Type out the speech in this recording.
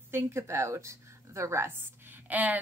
Think about the rest. And